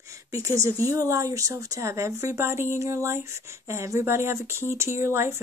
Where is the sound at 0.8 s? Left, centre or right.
Right.